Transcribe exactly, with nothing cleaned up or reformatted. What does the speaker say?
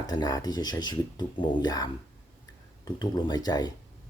รถนาที่จะใช้ชีวิตทุกโมงยาม ทุกๆลมหายใจ